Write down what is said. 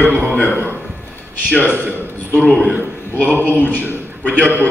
Мирного неба, щастя, здоров'я, благополуччя. Подякувати.